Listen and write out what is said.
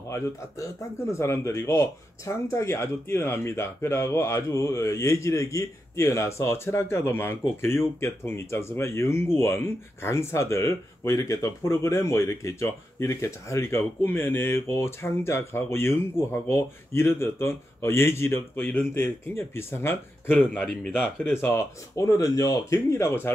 아주 따뜻한 그런 사람들이고 창작이 아주 뛰어납니다. 그리고 아주 예지력이 뛰어나서 철학자도 많고 교육계통 있지 않습니까? 연구원, 강사들 뭐 이렇게 또 프로그램 뭐 이렇게 있죠. 이렇게 잘 이렇게 꾸며내고 창작하고 연구하고 이런 어떤 예지력도 이런 데 굉장히 비상한 그런 날입니다. 그래서 오늘은요, 경리라고 잘.